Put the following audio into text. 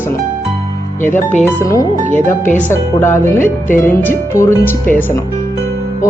எதை பேசணும் எதை பேசக்கூடாதுன்னு தெரிஞ்சு புரிஞ்சு பேசணும்.